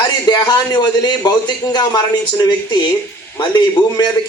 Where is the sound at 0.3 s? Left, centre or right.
Left.